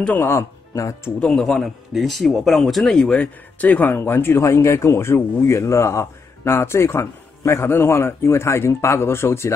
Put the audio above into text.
众了啊，那主动的话呢联系我，不然我真的以为这款玩具的话应该跟我是无缘了啊。那这一款麦卡登的话呢，因为它已经8个都收齐了。